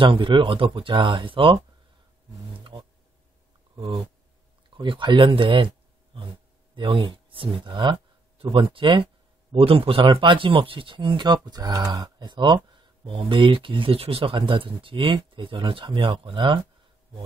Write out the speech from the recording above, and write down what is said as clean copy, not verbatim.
장비를 얻어보자 해서 거기에 관련된 내용이 있습니다. 두 번째, 모든 보상을 빠짐없이 챙겨보자 해서 뭐 매일 길드 출석한다든지 대전을 참여하거나 뭐.